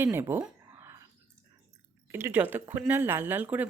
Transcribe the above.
নেব, কিন্তু যতক্ষণ না লাল লাল করে।